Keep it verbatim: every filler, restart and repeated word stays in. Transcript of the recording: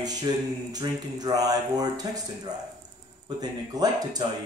You shouldn't drink and drive or text and drive. What they neglect to tell you